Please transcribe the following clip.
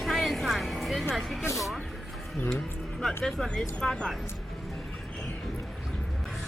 Try inside. This is a chicken ball, but this one is 5 baht.